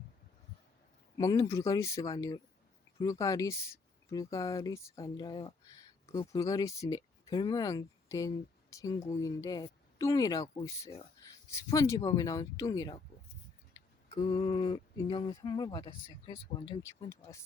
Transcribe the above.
먹는 불가리스가 아니고 불가리스가 아니라요. 그 불가리스 별 모양 된 친구인데 뚱이라고 있어요. 스폰지밥에 나온 뚱이라고. 그 인형을 선물 받았어요. 그래서 완전 기분 좋았어요.